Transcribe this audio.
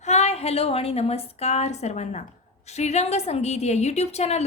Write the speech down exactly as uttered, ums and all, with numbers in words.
हाय, hello आणि नमस्कार सर्वांना. श्रीरंग संगीत या यूट्यूब चॅनल.